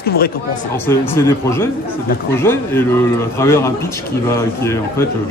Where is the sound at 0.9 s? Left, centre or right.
Centre.